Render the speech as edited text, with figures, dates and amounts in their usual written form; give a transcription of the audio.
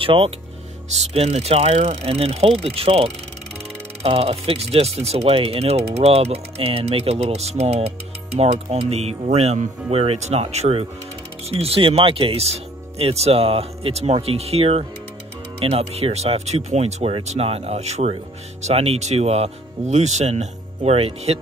Chalk, spin the tire, and then hold the chalk a fixed distance away, and it'll rub and make a little small mark on the rim where it's not true. So you see in my case, it's marking here and up here. So I have 2 points where it's not true. So I need to loosen where it hit.